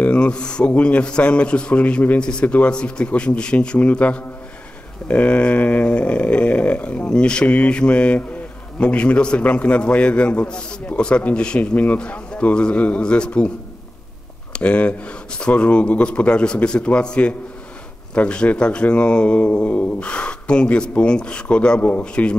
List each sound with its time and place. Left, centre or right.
0.0 s a man's voice: centre
14.5 s a man's voice: centre